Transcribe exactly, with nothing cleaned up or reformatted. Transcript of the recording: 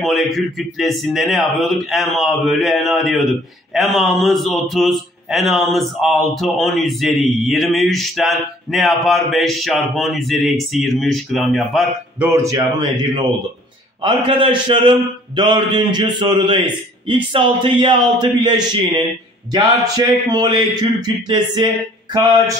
Molekül kütlesinde ne yapıyorduk? M A bölü N A diyorduk. M A'mız otuz, N A'mız altı, on üzeri yirmi üçten ne yapar? beş çarpı on üzeri eksi yirmi üç gram yapar. Doğru cevabım Edirne oldu. Arkadaşlarım dördüncü sorudayız. X altı Y altı bileşiğinin gerçek molekül kütlesi kaç